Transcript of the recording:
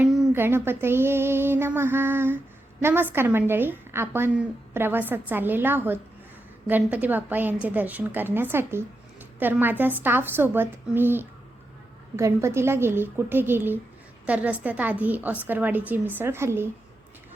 गणपतये नमः. नमस्कार मंडळी, आपण प्रवासात चाललेलो आहोत गणपती बाप्पा यांचे दर्शन करण्यासाठी. तर माझ्या स्टाफसोबत मी गणपतीला गेली. कुठे गेली तर रस्त्यात आधी ऑस्करवाडीची मिसळ खाल्ली.